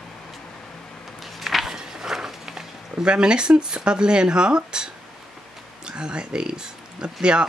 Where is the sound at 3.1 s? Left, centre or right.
Right.